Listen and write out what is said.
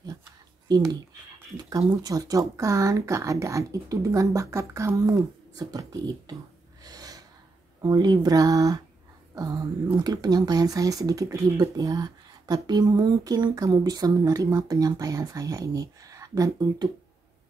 Ya, ini kamu cocokkan keadaan itu dengan bakat kamu, seperti itu. Oh Libra, mungkin penyampaian saya sedikit ribet ya, tapi mungkin kamu bisa menerima penyampaian saya ini. Dan untuk